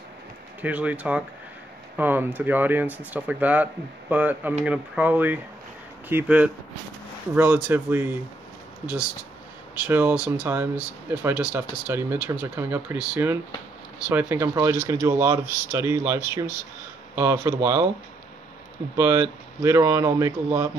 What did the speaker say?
Occasionally talk to the audience and stuff like that, but I'm gonna probably keep it relatively just chill sometimes if I just have to study. Midterms are coming up pretty soon, so I think I'm probably just gonna do a lot of study live streams for the while, but later on I'll make a lot